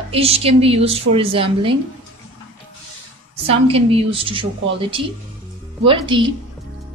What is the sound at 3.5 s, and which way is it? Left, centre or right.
A woman's voice, centre.